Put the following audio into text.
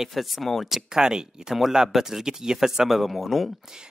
የማይፈጽመውን ጭካኔ የተሞላበት ድርጊት እየፈጸመ በመሆኑ።